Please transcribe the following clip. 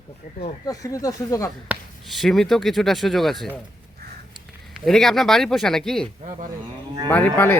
সীমিত সুযোগ আছে। সীমিত কিছুটা সুযোগ আছে। এটা কি আপনার বাড়ির পোষা নাকি? হ্যাঁ, বাড়ি। বাড়ির পালে।